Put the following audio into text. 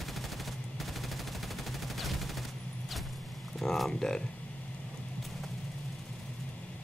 Oh, I'm dead.